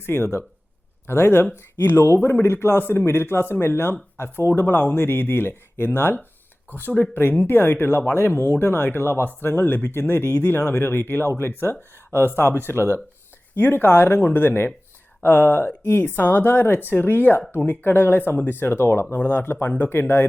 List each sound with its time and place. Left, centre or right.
0.1 s a woman's voice: left
19.1 s speech: left
19.4 s speech: left